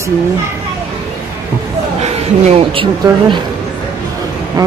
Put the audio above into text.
Синий. Не очень тоже.